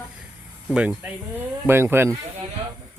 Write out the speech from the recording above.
เบิ่ง ได้เบิด เบิ่งเพิ่น